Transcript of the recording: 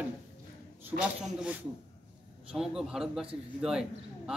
সুভাষচন্দ্র বসু সমগ্র ভারতবাসীর হৃদয়ে।